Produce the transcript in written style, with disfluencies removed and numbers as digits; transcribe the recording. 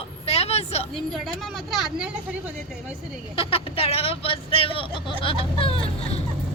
Famous. ನಿಮ್ ದೊಡ್ಡಮ್ಮ ಮಾತ್ರ 17ನೇ ಸರಿ ಬಂದೈತೆ ಮೈಸೂರಿಗೆ. ತಡವ ಫಸ್ಟ್ ಟೈಮು.